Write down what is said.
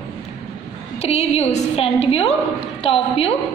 Three views, front view, top view,